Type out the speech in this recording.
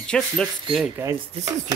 It just looks good, guys. This is